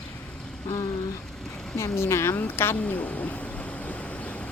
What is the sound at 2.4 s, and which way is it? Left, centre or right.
Speech, left.